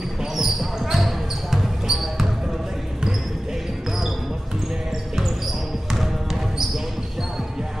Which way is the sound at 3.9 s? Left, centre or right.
Centre.